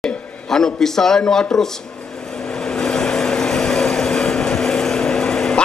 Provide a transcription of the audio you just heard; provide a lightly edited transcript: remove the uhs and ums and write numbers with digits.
हानो पिसाळेन वाटरोच।